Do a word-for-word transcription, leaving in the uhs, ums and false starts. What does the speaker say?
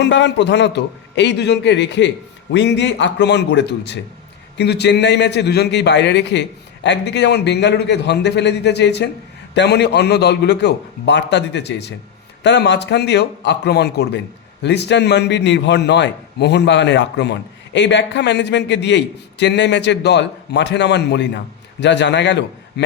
মোহনবাগান প্রধানত এই দুজনকে রেখে উইং দিয়েই আক্রমণ গড়ে তুলছে, কিন্তু চেন্নাই ম্যাচে দুজনকেই বাইরে রেখে একদিকে যেমন বেঙ্গালুরুকে ধন্দে ফেলে দিতে চেয়েছেন, তেমনই অন্য দলগুলোকেও বার্তা দিতে চেয়েছেন তারা মাঝখান দিয়েও আক্রমণ করবেন। লিস্টন মনবীর নির্ভর নয় মোহনবাগানের আক্রমণ। এই ব্যাখ্যা ম্যানেজমেন্টকে দিয়েই চেন্নাই ম্যাচের দল মাঠে নামান মলিনা। যা জানা গেল।